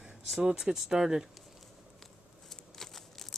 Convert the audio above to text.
So let's get started.